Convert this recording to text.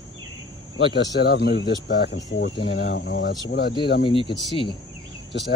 Like I said, I've moved this back and forth, in and out and all that. So what I did, I mean, you could see, just